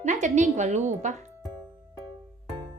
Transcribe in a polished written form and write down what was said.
น่าจะนิ่งกว่าลูกปะ